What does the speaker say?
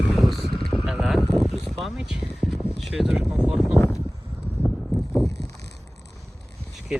Плюс електро, плюс пам'ять, що є дуже комфортно. Шкіря.